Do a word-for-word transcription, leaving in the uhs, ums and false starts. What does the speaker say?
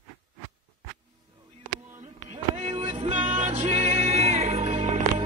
Play with magic.